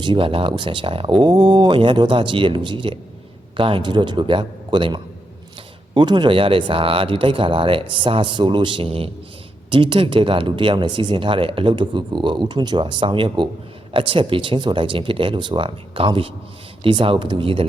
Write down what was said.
ကြီးပါလားဦးဆန်ရှာရ။အိုးအရန်ဒေါသကြီးတဲ့လူကြီးတဲ့။ကိုင်းဒီတော့ဒီလိုဗျာကိုသိမ်းမဦးထွန်းကျော်ရတဲ့စာဒီတိုက်ကလာတဲ့စာဆိုလို့ရှိရင်ဒီတိုက်တဲကလူတယောက်နဲ့စီစဉ်ထားတဲ့အလုပ်တစ်ခုခုကိုဦးထွန်းကျော်ဆောင်ရွက်ဖို့အချက်ပေးချင်းဆိုလိုက်ခြင်းဖြစ်တယ်လို့ဆိုရမယ်။ကောင်းပြီ။ဒီစာကိုဘယ်သူရေးတယ်။